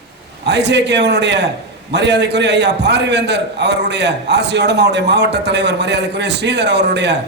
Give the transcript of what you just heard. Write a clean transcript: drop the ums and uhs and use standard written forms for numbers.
IJKனுடைய மரியாதைக்குரிய ஐயா பாரிவேந்தர் அவர்களுடைய ஆசையோடும் அவருடைய மாவட்ட தலைவர் மரியாதைக்குரிய ஸ்ரீதர் அவருடைய